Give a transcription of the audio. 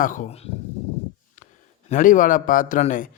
નાખો. નળીવાળા પાત્રને.